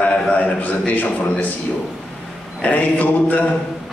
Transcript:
Have in a presentation for an SEO. And I thought